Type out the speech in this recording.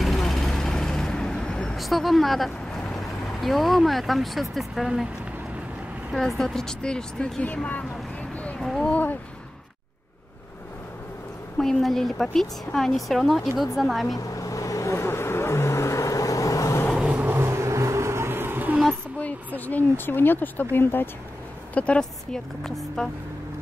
Что вам надо? Ё-моё, там еще с той стороны. Раз, два, три, четыре штуки. Ой. Мы им налили попить, а они все равно идут за нами. У нас с собой, к сожалению, ничего нету, чтобы им дать. Вот это расцветка, красота.